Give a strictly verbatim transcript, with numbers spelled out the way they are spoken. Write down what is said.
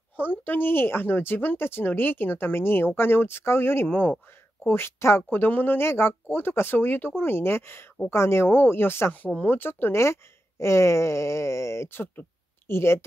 本当にあの自分たちの利益のためにお金を使うよりも、こういった子どものね、学校とかそういうところにね、お金を、予算をもうちょっとね、えー、ちょっと入れて。